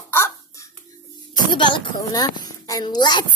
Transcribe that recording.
Up to the Balcona and let's